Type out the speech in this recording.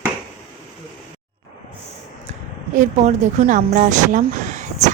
এরপর দেখুন আমরা আসলাম।